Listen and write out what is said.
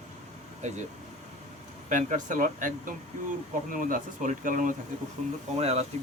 এই যে pan card salwar একদম পিওর কটনের মধ্যে আছে, সলিড কালারের মধ্যে থাকছে, খুব সুন্দর কোমরে এলাস্টিক।